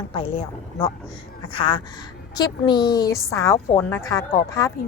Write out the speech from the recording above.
ไปแล้วเนาะนะคะ คลิปนี้สาวฝนนะคะก็พาพี่